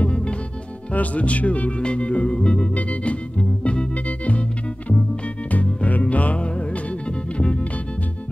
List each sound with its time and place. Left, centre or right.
0.0 s music: left
0.9 s speech: left
1.8 s organ: left
2.7 s music: left
5.9 s music: left